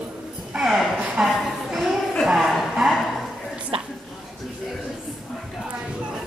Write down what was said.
Stop.